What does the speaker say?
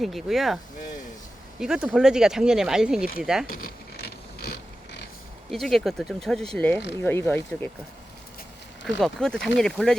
생기고요. 네. 이것도 벌러지가 작년에 많이 생깁니다. 이쪽에 것도 좀 쳐주실래요? 이거 이쪽에 거. 그것도 작년에 벌러지.